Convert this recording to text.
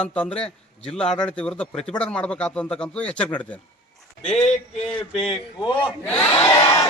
ಅಂತಂದ್ರೆ ಜಿಲ್ಲಾ ಆಡಳಿತ ವಿರುದ್ಧ ಪ್ರತಿಭಟನೆ ಮಾಡ್ಬೇಕಾಗ್ತಕ್ಕಂಥದ್ದು ಎಚ್ಚರಿಕೆ ನೀಡ್ತೇನೆ. ಬೇಕೇ ಬೇಕು.